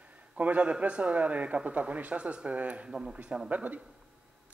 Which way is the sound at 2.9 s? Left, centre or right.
Centre.